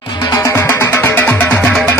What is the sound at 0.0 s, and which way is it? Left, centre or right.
Music, left.